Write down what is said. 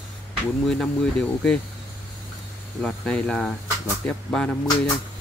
40, 50 đều ok. Loạt này là loạt tép 350 đây.